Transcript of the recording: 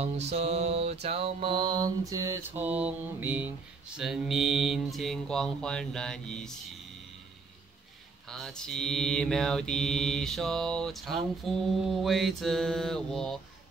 手照盲者聪明，生命见光焕然一新。他奇妙的手常抚慰着我。